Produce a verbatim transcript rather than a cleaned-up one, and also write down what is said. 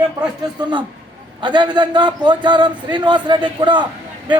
ప్రశ్నిస్తున్నాం. అదేవిధంగా పోచారం శ్రీనివాసరెడ్డికి కూడా మేము.